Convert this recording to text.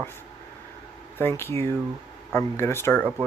Thank you. I'm gonna start uploading.